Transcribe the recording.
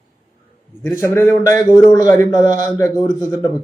ഇതിൽ ശബരിമല ഉണ്ടായ ഗൗരവമുള്ള കാര്യം, അത് അതിന്റെ ഗൗരവത്തിന്റെ.